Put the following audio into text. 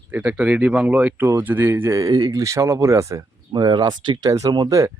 এটা একটা ready bungalow. একটু যদি যে এগুলি শ্যাওলাপুরে আছে, রাস্টিক টাইলসের মধ্যে।